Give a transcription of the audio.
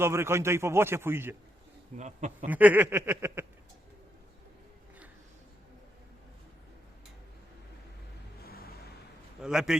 Dobry koń to i po błocie pójdzie. No. Lepiej.